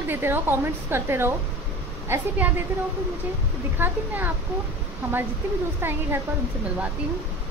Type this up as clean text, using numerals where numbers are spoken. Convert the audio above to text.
देते रहो, कमेंट्स करते रहो, ऐसे प्यार देते रहो। फिर मुझे दिखाती मैं आपको, हमारे जितने भी दोस्त आएंगे घर पर उनसे मिलवाती हूँ।